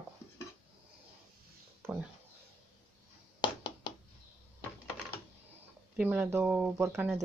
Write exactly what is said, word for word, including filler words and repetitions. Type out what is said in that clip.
Pune primele două borcane de